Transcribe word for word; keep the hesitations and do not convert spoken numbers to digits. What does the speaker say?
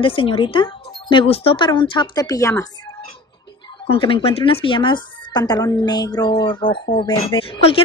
De señorita. Me gustó para un top de pijamas. Con que me encuentre unas pijamas, pantalón negro, rojo, verde, cualquier.